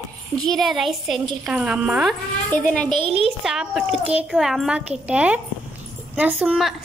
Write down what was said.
Jeera rice செஞ்சுருக்காங்க அம்மா. இதை நான் டெய்லி சாப்பிட்டு கேட்குவேன் அம்மா கிட்ட. நான் சும்மா.